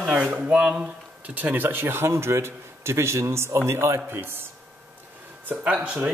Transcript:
I know that 1 to 10 is actually 100 divisions on the eyepiece. So actually,